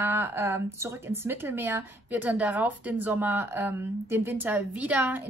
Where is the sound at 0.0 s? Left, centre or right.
Centre.